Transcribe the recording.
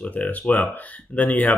with it as well. And then you have